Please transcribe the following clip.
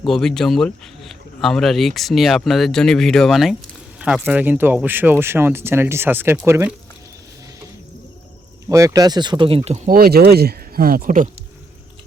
গভীর জঙ্গল। আমরা রিস্ক নিয়ে আপনাদের জন্য ভিডিও বানাই। আপনারা কিন্তু অবশ্যই অবশ্যই আমাদের চ্যানেলটি সাবস্ক্রাইব করবেন। ও একটা আছে ছোটো কিন্তু, ওই যে, হ্যাঁ ছোটো।